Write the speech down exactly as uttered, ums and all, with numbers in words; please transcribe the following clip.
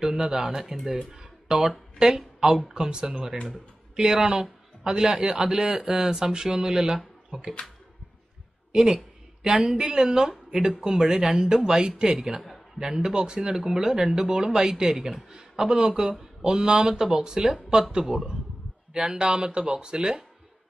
കിട്ടുന്നതാണ് എന്ത്? Total outcomes എന്ന് പറയുന്നത്. ക്ലിയർ ആണോ? അതിൽ അതിൽ സംശയമൊന്നുമില്ലല്ലോ. ഓക്കെ, ഇനി രണ്ടിൽ നിന്നും എടുക്കുമ്പോൾ രണ്ടും വൈറ്റ് ആയിരിക്കണം. രണ്ട് ബോക്സിൽ നിന്ന് എടുക്കുമ്പോൾ രണ്ട് ബോളും വൈറ്റ് ആയിരിക്കണം. അപ്പൊ നോക്ക്, ഒന്നാമത്തെ ബോക്സിൽ പത്ത് ബോൾ, രണ്ടാമത്തെ ബോക്സിൽ.